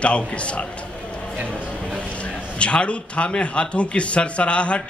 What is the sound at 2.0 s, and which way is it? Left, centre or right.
A man's voice, left.